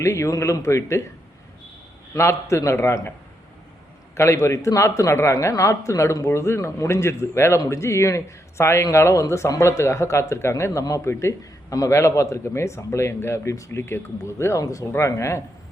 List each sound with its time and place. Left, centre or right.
0.0 s a man's voice: left
2.1 s a man's voice: left
4.1 s a man's voice: left